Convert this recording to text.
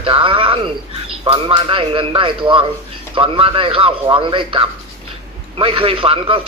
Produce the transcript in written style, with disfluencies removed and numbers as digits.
จารย์ ฝันว่าได้เงินได้ทอง ฝันว่าได้ข้าวของได้กลับ ไม่เคยฝันก็